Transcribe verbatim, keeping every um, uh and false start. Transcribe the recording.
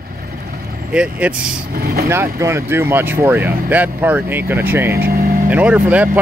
It, it's not gonna do much for you. That part ain't gonna change. In order for that pipe